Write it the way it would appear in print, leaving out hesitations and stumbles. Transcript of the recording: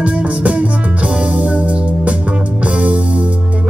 Space between us.